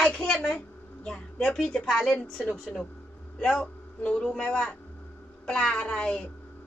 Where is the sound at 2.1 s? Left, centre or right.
Left.